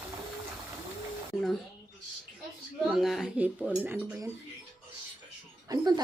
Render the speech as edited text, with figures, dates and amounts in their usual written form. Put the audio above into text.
Ano? Mga hipon. Ano ba yan? Ano ba?